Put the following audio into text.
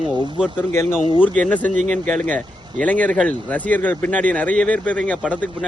ஒவ்வொருத்தரும் கேளுங்க, உங்க ஊருக்கு என்ன செஞ்சீங்கன்னு கேளுங்க. இளைஞர்கள் ரசிகர்கள் பின்னாடி நிறைய பேர் போறீங்க, படத்துக்கு பின்னாடி.